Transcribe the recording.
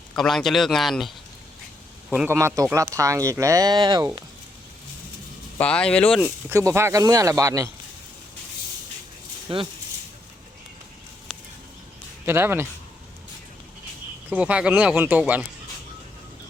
กำลังจะเลิกงานนี่ ฝนก็มาตกลัดทางอีกแล้ว ไปวัยรุ่น คือบ่พากันเมือละบาดนี่ เป็นไงบาดนี่ คือบ่พากันเมือ ฝนตกบาดนี่